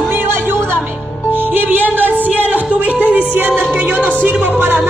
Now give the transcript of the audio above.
Mío, ayúdame. Y viendo el cielo estuviste diciendo: es que yo no sirvo para nada.